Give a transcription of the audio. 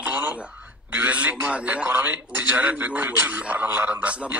Olduğunu güvenlik, ekonomi, ticaret ve kültür alanlarında.